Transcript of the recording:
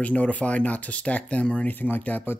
Notified not to stack them or anything like that, but